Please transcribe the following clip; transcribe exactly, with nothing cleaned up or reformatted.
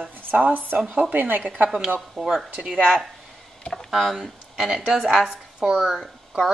Sauce. So I'm hoping like a cup of milk will work to do that. Um, and it does ask for garlic.